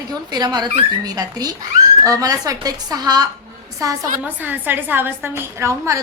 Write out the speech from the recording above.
घेऊन फेरा मारत होती मी रात्री. मला असं वाटतं एक 6, 6, सव्वा, मग 6, 6:30 वाजता मी राऊंड मारत.